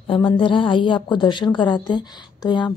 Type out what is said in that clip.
मंदिर है। आइए आपको दर्शन कराते हैं। तो यहाँ।